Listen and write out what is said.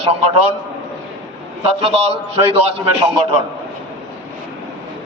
সংগঠন, ছাত্রদল শহীদ ওয়াসিমের সংগঠন।